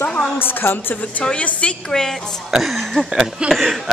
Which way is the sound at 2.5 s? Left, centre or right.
Centre.